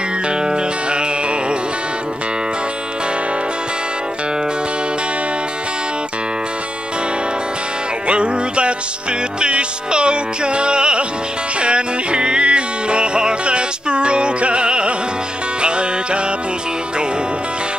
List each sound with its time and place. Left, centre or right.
0.3 s music: right
8.1 s music: right